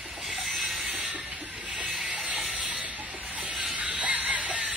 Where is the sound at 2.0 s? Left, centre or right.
Right.